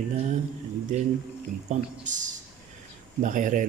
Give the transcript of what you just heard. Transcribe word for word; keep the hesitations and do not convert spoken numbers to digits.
Nila, and then yung pumps. Baka.